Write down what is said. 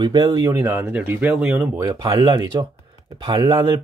Rebellion이 나왔는데 rebellion은 뭐예요? 반란이죠. 반란을.